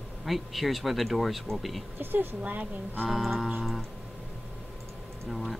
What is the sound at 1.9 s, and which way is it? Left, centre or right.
Speech, right.